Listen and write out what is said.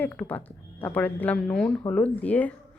একটু পাতলা। তারপরে দিলাম নুন হলুদ দিয়ে।